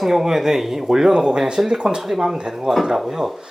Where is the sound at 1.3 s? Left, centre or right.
Right.